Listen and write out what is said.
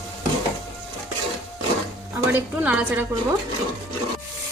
আবার একটু নাড়াচাড়া করব।